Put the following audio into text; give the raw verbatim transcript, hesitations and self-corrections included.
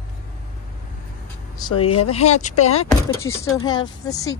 So you have a hatchback, but you still have the seat.